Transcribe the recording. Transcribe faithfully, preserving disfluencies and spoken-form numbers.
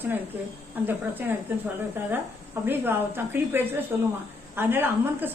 பிரச்சனை இருக்குது, அந்த பிரச்சனை இருக்குன்னு சொல்கிறதுக்காக அப்படியே தான் கிளி பேச்சுல சொல்லுவான். அதனால அம்மனுக்கு.